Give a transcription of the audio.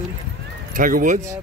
Tiger Woods?